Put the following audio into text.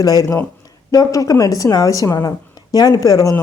ായിരുന്നു. ഡോക്ടർക്ക് മെഡിസിൻ ആവശ്യമാണ്. ഞാനിപ്പോൾ ഇറങ്ങുന്നു.